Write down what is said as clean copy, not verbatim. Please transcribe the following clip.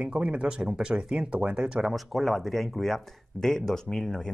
mm en un peso de 148 gramos con la batería incluida de 2.900